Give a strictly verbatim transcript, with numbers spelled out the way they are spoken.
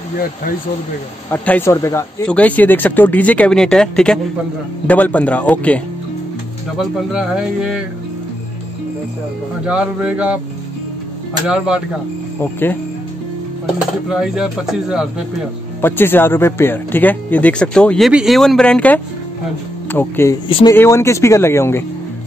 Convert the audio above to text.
ये अट्ठाईस सौ रुपये का। अट्ठाईस सौ रुपये का। सो गाइस ये देख सकते हो डीजे कैबिनेट है, ठीक है, डबल पंद्रह। डबल पंद्रह, ओके। डबल पंद्रह है ये, हजार रुपये का, हजार वाट का। ओके। और इसकी प्राइस है पच्चीस हजार रुपये पेयर। पच्चीस हजार रुपये पेयर, ठीक है। ये देख सकते हो, ये भी ए वन ब्रांड का है। हाँ जी। ओके, इसमें ए वन के स्पीकर लगे होंगे।